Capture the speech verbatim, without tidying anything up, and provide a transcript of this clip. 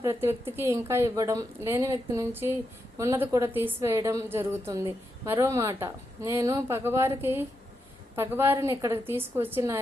ప్రతి వ్యక్తికి ఇంకా ఇవ్వడం, లేని వ్యక్తి నుంచి ఉన్నది కూడా తీసివేయడం జరుగుతుంది. మరో మాట, నేను పగవారికి పగవారిని ఇక్కడికి తీసుకువచ్చి నా.